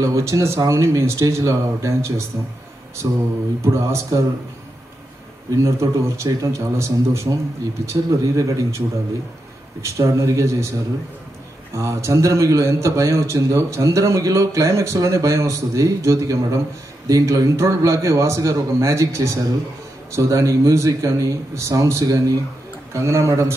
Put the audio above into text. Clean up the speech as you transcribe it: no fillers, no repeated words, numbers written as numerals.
వచ్చిన సాంగ్ని మేము స్టేజ్లో డ్యాన్స్ చేస్తాం. సో ఇప్పుడు ఆస్కార్ విన్నర్ తోటి వర్క్ చేయటం చాలా సంతోషం. ఈ పిక్చర్లో రీ రికార్డింగ్ చూడాలి, ఎక్స్ట్రాడినరీగా చేశారు. ఆ చంద్రముఖిలో ఎంత భయం వచ్చిందో, చంద్రముఖిలో క్లైమాక్స్లోనే భయం వస్తుంది జ్యోతిక మేడం. దీంట్లో ఇంట్రోల్ బ్లాకే వాసు గారు ఒక మ్యాజిక్ చేశారు. సో దానికి మ్యూజిక్ కానీ సౌండ్స్ కానీ కంగనా మేడం.